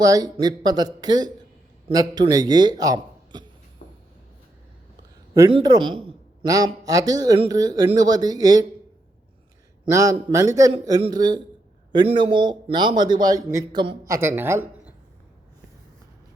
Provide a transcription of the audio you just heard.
நிற்பதற்கு நற்றுணையே ஆம். என்றும் நாம் அது என்று எண்ணுவது ஏன்? நான் மனிதன் என்று எண்ணுமோ நாம் அதுவாய் நிற்கும் அதனால்.